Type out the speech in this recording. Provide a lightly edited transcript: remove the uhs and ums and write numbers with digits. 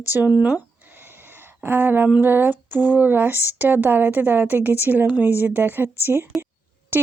জন্য। আর আমরা পুরো রাস্তা দাঁড়াতে দাঁড়াতে গেছিলাম, এই যে দেখাচ্ছি।